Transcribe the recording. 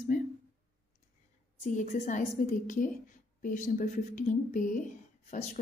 में सी एक्सरसाइज में देखिए पेज नंबर 15 पे फर्स्ट।